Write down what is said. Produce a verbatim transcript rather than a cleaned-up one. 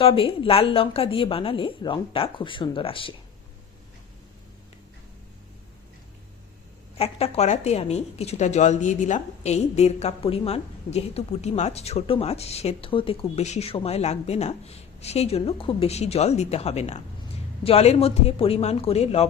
তবে লাল লঙ্কা দিয়ে বানালে রঙটা খুব সুন্দর আসে। একটা কড়াতে আমি কিছুটা জল দিয়ে দিলাম, এই দেড় কাপ পরিমাণ। যেহেতু পুঁটি মাছ ছোট মাছ, সেদ্ধ হতে খুব বেশি সময় লাগবে না, সেই জন্য খুব বেশি জল দিতে হবে না। জলের মধ্যে পরিমাণ করে লবণ।